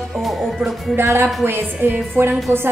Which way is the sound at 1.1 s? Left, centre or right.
Right.